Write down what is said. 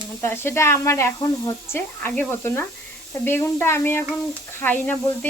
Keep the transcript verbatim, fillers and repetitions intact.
তা সেটা আমার এখন হচ্ছে, আগে হতো না। তা বেগুনটা আমি এখন খাই না বলতে।